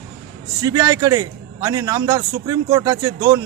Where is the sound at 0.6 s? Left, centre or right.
Centre.